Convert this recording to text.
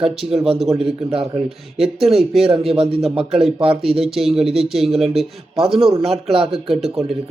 கட்சிகள் வந்து கொண்டிருக்கின்றார்கள். எத்தனை பேர் அங்கே வந்து இந்த மக்களை பார்த்து இதை செய்யுங்கள் இதை செய்யுங்கள் என்று 11 நாட்களாக கேட்டுக்கொண்டிருக்கிறார்கள்.